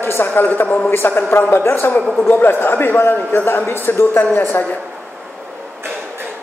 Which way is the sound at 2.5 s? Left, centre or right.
Left.